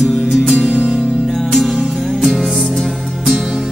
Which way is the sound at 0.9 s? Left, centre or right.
Centre.